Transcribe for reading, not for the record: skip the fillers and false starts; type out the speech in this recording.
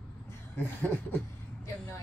You have no